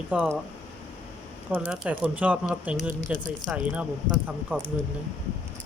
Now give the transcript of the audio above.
ก็แล้วแต่คนชอบนะครับ แต่เงินจะใสๆนะครับผมถ้าทำกรอบเงินนะ